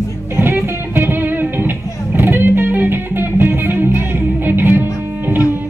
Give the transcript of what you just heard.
(no speech)